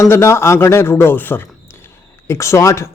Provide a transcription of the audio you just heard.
આણંદના આંગણે રૂડો અવસર. 108.